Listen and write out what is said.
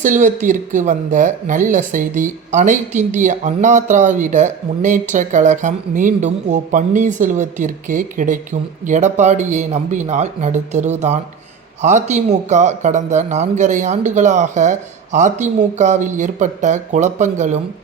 செல்வத்திற்கு வந்த நல்ல செய்தி. அனைத்திந்திய அண்ணா திராவிட முன்னேற்றக் கழகம் மீண்டும் ஓ. பன்னீர்செல்வத்திற்கே கிடைக்கும். எடப்பாடியை நம்பினால் நடுத்தெருதான். அதிமுக கடந்த 4.5 ஆண்டுகளாக அதிமுகவில் ஏற்பட்ட குழப்பங்களும்.